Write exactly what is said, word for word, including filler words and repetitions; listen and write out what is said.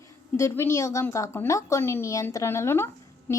దుర్వినియోగం కాకుండా కొన్ని నియంత్రణలను.